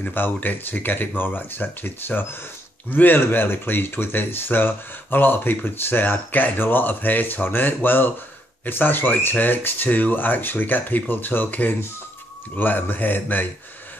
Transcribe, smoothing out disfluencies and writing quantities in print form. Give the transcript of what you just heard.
About it to get it more accepted. So really, really pleased with it. So a lot of people would say I'm getting a lot of hate on it. Well, if that's what it takes to actually get people talking, let them hate me.